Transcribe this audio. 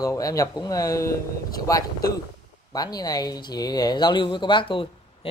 Rồi em nhập cũng 1,3 triệu, 1,4 triệu, bán như này chỉ để giao lưu với các bác thôi.